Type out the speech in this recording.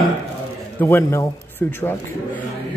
The Windmill food truck.